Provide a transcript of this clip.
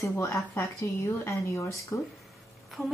It will affect you and your school? For